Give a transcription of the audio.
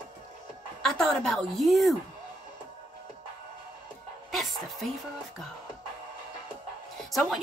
I thought about you. That's the favor of God. So I want